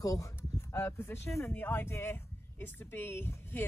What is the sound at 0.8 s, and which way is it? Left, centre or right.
A woman's voice, left.